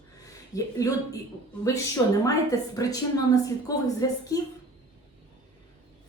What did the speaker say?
Ви що, не маєте причинно-наслідкових зв'язків?